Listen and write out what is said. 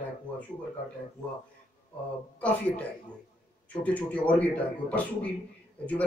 Attack हुआ, sugar का attack हुआ, काफ़ी अटैक हुए, छोटे छोटे और भी अटैक हुए। परसों भी जो।